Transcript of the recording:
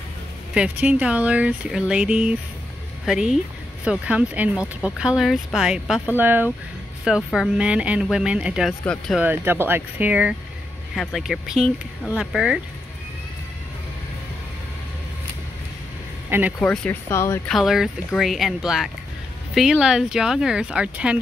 $15, your ladies hoodie. So it comes in multiple colors by Buffalo. So for men and women, it does go up to a double X here. Have like your pink leopard. And of course your solid colors, gray and black. Fila's joggers are $10.